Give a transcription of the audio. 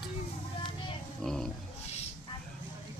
Oh.